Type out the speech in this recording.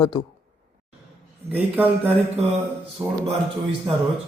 હતું. ગઈકાલ તારીખ 16/12/24ના રોજ.